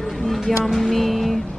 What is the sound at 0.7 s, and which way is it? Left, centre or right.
Music, centre.